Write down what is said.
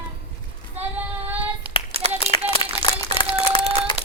સરસ. ચલો, વીરભાઈ માટે તાલી પાડો.